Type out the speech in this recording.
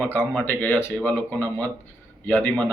કામ માટે ગયા છે એવા લોકોના મત યાદીમાં.